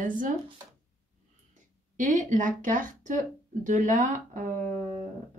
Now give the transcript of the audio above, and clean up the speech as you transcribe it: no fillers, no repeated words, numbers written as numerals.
Et la carte de la